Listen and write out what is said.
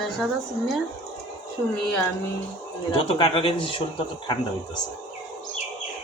সাদা সিনে সুমি আমি। যত কাটা গেছি শরীর তত ঠান্ডা হইতেছে।